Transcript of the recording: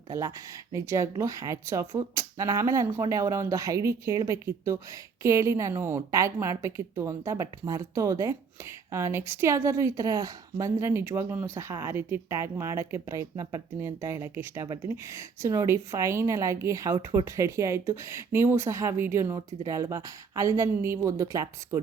ಅಲ್ಲ, ನಿಜವಾಗ್ಲೂ hats of. ನಾನು ಆಮೇಲೆ ಅಂದ್ಕೊಂಡೆ ಅವರ ಒಂದು ಐಡಿ ಕೇಳಬೇಕಿತ್ತು, ಕೇಳಿ ನಾನು ಟ್ಯಾಗ್ ಮಾಡಬೇಕಿತ್ತು ಅಂತ, ಬಟ್ ಮರ್ತೋದೆ. ನೆಕ್ಸ್ಟ್ ಯಾವ್ದಾದ್ರು ಈ ಥರ ಬಂದರೆ ನಿಜವಾಗ್ಲೂ ಸಹ ಆ ರೀತಿ ಟ್ಯಾಗ್ ಮಾಡೋಕ್ಕೆ ಪ್ರಯತ್ನ ಪಡ್ತೀನಿ ಅಂತ ಹೇಳೋಕ್ಕೆ ಇಷ್ಟಪಡ್ತೀನಿ. ಸೊ ನೋಡಿ, ಫೈನಲ್ ಆಗಿ ಔಟ್ಪುಟ್ ರೆಡಿ ಆಯಿತು. ನೀವು ಸಹ ವೀಡಿಯೋ ನೋಡ್ತಿದ್ದೀರಲ್ವ, ಅಲ್ಲಿಂದ ನೀವು ಒಂದು ಕ್ಲಾಪ್ಸ್ ಕೊಡಿ.